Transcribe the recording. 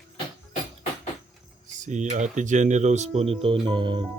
Si Ate Jenny Rose po nito nag